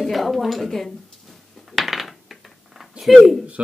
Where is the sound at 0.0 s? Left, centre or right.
Centre.